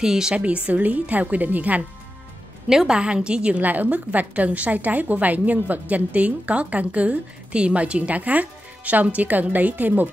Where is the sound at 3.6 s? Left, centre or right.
Right.